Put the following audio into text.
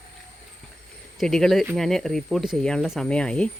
ചെടികൾ ഞാൻ റിപ്പോർട്ട് ചെയ്യാനുള്ള സമയമായി.